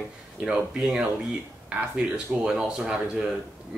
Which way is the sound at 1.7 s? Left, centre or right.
Centre.